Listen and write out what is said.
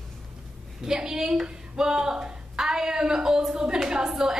Camp meeting? Well, I am old school Pentecostal.